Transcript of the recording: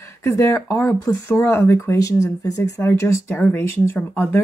Because there are a plethora of equations in physics that are just derivations from other